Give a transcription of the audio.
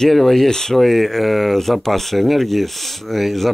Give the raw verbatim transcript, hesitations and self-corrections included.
Дерево есть свои э, запасы энергии, с, э,